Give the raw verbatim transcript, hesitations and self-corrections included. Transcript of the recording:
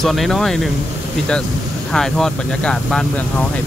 ส่วนน้อยๆหนึ่งที่จะถ่ายทอดบรรยากาศบ้านเมืองเฮาให้